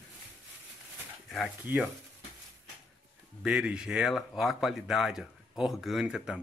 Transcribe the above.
Aqui, ó, berinjela, ó a qualidade, ó, orgânica também.